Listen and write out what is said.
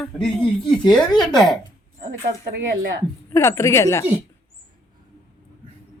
Save ചെയ്യണ്ടേ? അത് കത്രികയല്ല. കത്രികയല്ല. ഇരിക്ക്.